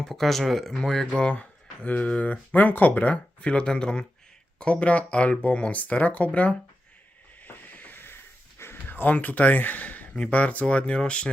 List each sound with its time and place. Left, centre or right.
0.0 s speech: centre
1.3 s speech: left
7.4 s a sound: left; by 11.3 s centre